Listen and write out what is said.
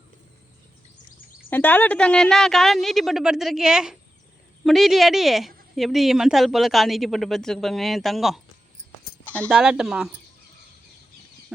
என் தாளாட்டு தங்கம் என்ன காலை நீட்டி போட்டு படுத்துருக்கே, முடியலையாடி? எப்படி மனசால் போல் கால் நீட்டி போட்டு படுத்துருப்பாங்க என் தங்கம். என் தாளாட்டுமா.